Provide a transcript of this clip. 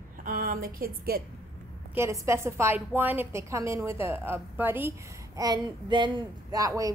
The kids get a specified one if they come in with a buddy, and then that way